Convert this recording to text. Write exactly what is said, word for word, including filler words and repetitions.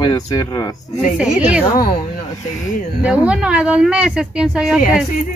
Puede ser así. Seguido, Seguido. No, no, seguido. No. De uno a dos meses pienso yo que sí, así.